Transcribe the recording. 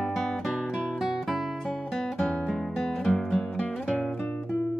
(no speech)